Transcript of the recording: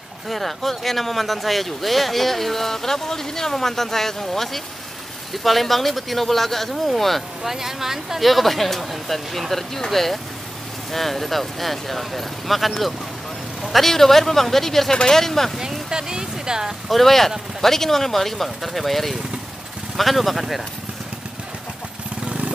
Vera, kok kayak nama mantan saya juga ya? Iya, iya. Kenapa kok di sini nama mantan saya semua sih? Di Palembang nih betino belaga semua. Kebanyakan mantan. Ya kebanyakan mantan, pinter juga ya. Nah, udah tahu. Nah, silakan Vera. Makan dulu. Tadi udah bayar belum, Bang? Tadi biar saya bayarin, Bang. Yang tadi sudah. Oh, udah bayar? Balikin uangnya, Bang. Balikin, Bang. Ntar saya bayarin. Makan dulu, makan Vera.